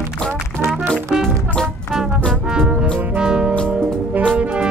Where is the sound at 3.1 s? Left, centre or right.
Centre.